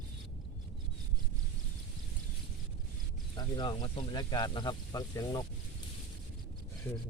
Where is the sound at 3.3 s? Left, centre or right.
Centre.